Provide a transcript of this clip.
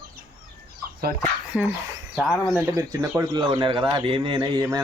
So చాలా మంది అంటే మీరు చిన్న కోడి పిల్లలు ఉన్నారు కదా, అవి ఏమైనా.